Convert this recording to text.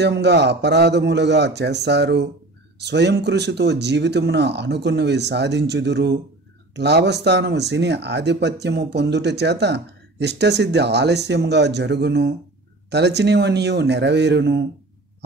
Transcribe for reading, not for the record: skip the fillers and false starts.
అపరాధములుగా చేస్తారు. స్వయం కృషితో జీవితమున అనుకున్నవి సాధించుదురు. లాభస్థానము శని ఆధిపత్యము పొందుట చేత ఇష్టసిద్ధి ఆలస్యముగా జరుగును. తలచినవనియు నెరవేరును.